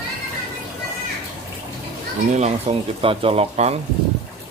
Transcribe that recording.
Ini langsung kita colokkan.